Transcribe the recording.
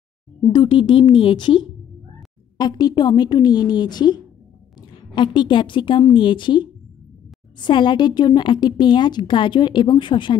দুটি ডিম নিয়েছি, একটি টমেটো নিয়ে নিয়েছি, একটি ক্যাপসিকাম নিয়েছি, স্যালাডের জন্য একটি পেঁয়াজ, গাজর এবং শসা।